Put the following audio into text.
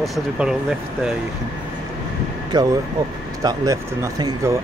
Also, they've got a lift there. You can go up that lift, and I think you go